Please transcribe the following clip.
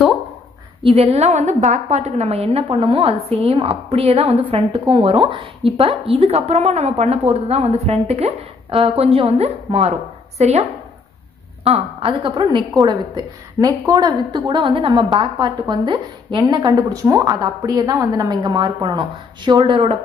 So இதெல்லாம் வந்து back பார்ட்டுக்கு நம்ம என்ன பண்ணமோ அது சேம் அப்படியே தான் வந்து ஃப்ரண்ட்டுக்கும் வரும். இப்போ இதுக்கப்புறமா நம்ம பண்ண போகிறது தான் வந்து ஃப்ரண்ட்டுக்கு கொஞ்சம் வந்து மாறும். சரியா? அதுக்கப்புறம் நெக்கோட வித்து கூட வந்து நம்ம பேக் பார்ட்டுக்கு வந்து என்ன கண்டுபிடிச்சோமோ அது அப்படியே தான் வந்து நம்ம இங்கே மார்க் பண்ணணும். ஷோல்டரோட